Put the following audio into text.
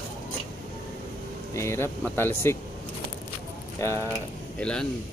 Mahirap, matalsik. Kaya kailangan.